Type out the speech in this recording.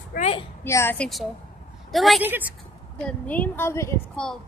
Right? Yeah, I think so. They're like, I think it's the name of it is called.